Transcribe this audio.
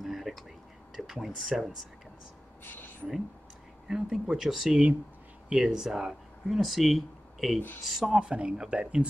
Dramatically to 0.7 seconds. All right? And I think what you'll see is you're going to see a softening of that.